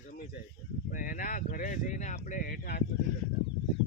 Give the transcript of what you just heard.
જમી જાય છે, પણ એના ઘરે જઈને આપણે હેઠા હાથ નથી કરતા.